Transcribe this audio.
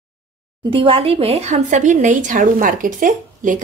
दिवाली में हम सभी नई झाड़ू मार्केट से लेकर।